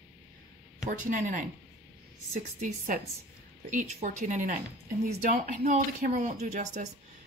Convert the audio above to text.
$14.99, 60 cents. They're each $14.99. And these don't, I know the camera won't do justice.